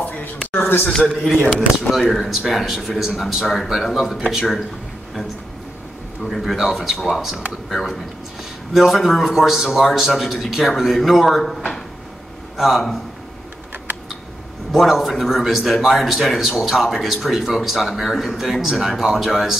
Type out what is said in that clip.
If this is an idiom that's familiar in Spanish, if it isn't, I'm sorry, but I love the picture, and we're going to be with elephants for a while, so bear with me. The elephant in the room, of course, is a large subject that you can't really ignore. One elephant in the room is that my understanding of this whole topic is pretty focused on American things, and I apologize.